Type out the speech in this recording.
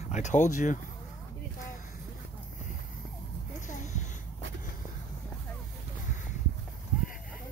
I told you. You be quiet. This way.